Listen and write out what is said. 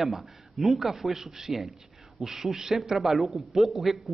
Nunca foi suficiente. O SUS sempre trabalhou com pouco recurso.